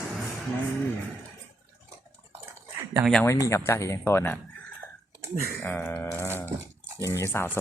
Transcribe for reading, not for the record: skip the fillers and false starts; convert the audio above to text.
ไม่มี ยังไม่มีครับจ้าที่ยังโสดอ่ะ เออ อย่างนี้สาวโส